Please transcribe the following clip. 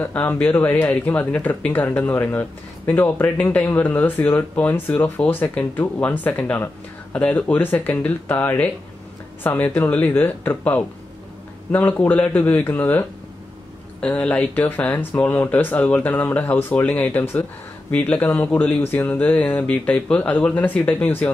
Ampere വരെ ആയിരിക്കും അതിന്റെ ട്രിപ്പിംഗ് കറണ്ട് എന്ന് പറയുന്നത്. ഇതിന്റെ ഓപ്പറേറ്റിംഗ് ടൈം വരുന്നത് 0.04 second to 1 second ആണ്. അതായത് ഒരു സെക്കൻഡിൽ താഴെ സമയത്തിനുള്ളിൽ ഇത് ട്രിപ്പാവും. നമ്മൾ കൂടുതലായിട്ട് ഉപയോഗിക്കുന്നത് light, fan, small Motors, അതുപോലെ തന്നെ നമ്മുടെ house holding items. വീട്ടിലൊക്കെ നമ്മൾ കൂടുതൽ യൂസ് ചെയ്യുന്നത് ബി ടൈപ്പ്, അതുപോലെ തന്നെ സി ടൈപ്പും യൂസ്.